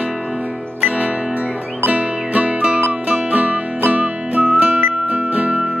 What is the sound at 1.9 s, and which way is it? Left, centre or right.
Music, right.